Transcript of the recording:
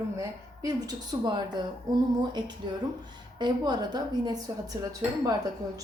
Ve 1,5 su bardağı unumu ekliyorum. Bu arada yine hatırlatıyorum, bardak ölçüsü.